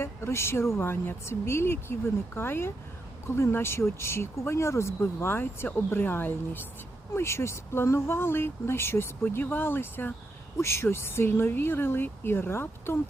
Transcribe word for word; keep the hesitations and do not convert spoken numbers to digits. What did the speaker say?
Розчарування — це біль, який виникає, коли наші очікування розбиваються об реальність. Ми щось планували, на щось сподівалися, у щось сильно вірили, і раптом